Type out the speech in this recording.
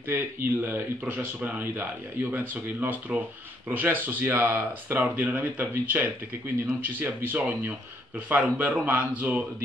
Il processo penale in Italia. Io penso che il nostro processo sia straordinariamente avvincente, che quindi non ci sia bisogno per fare un bel romanzo.